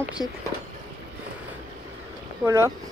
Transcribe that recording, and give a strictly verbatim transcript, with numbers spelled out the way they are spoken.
Pied. Voilà.